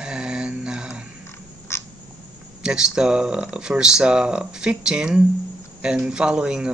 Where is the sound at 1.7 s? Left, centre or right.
Left.